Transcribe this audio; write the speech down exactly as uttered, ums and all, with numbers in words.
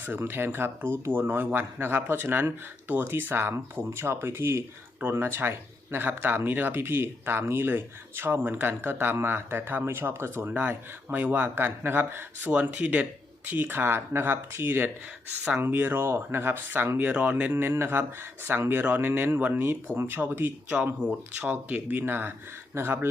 เสริมแทนครับ รู้ตัวน้อยวันนะครับ เพราะฉะนั้นตัวที่ สาม ผมชอบไปที่รณชัยนะครับ ตามนี้นะครับพี่ๆตามนี้เลยชอบเหมือนกันก็ตามมา แต่ถ้าไม่ชอบก็สนได้ไม่ว่ากันนะครับ ส่วนที่เด็ดที่ขาดนะครับที่เด็ดสั่งเบียร์รอนะครับ สั่งเบียร์รอเน้นๆนะครับ สั่งเบียร์รอเน้นๆวันนี้ผมชอบไปที่จอมโหดชอเกตวีนานะครับ